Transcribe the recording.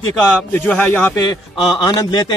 का जो है यहाँ पे आनंद लेते।